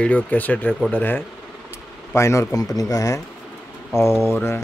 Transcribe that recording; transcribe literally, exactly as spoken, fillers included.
Video cassette recorder है, पाइनोर company का है और।